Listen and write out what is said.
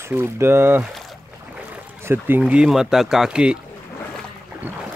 Sudah setinggi mata kaki.